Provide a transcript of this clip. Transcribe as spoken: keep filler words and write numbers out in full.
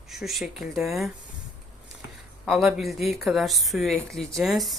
Şu şekilde alabildiği kadar suyu ekleyeceğiz.